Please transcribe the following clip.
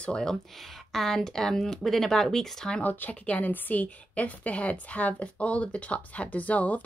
Soil. And within about a week's time, I'll check again and see if the heads have, if all of the tops have dissolved.